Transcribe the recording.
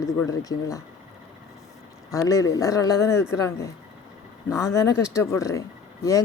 அழுது கொண்டு இருக்கீங்களா? அதில் எல்லோரும் நல்லா தானே இருக்கிறாங்க, நான் தானே கஷ்டப்படுறேன், ஏன்?